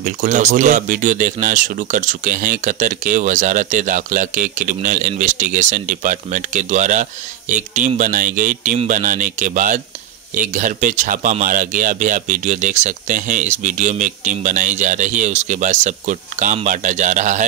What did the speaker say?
बिल्कुल ना भूलें। आप वीडियो देखना शुरू कर चुके हैं। कतर के वज़ारत दाखिला के criminal investigation department के द्वारा एक टीम बनाई गई। टीम बनाने के बाद एक घर पे छापा मारा गया। अभी आप वीडियो देख सकते हैं। इस वीडियो में एक टीम बनाई जा रही है, उसके बाद सबको काम बांटा जा रहा है।